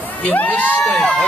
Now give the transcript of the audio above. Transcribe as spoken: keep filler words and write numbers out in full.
In this state.